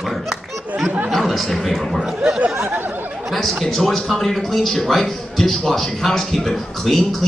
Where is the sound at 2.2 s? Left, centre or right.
Right.